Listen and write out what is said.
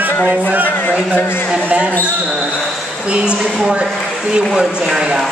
Moeller, Ramos, and Bannister. Please report to the awards area.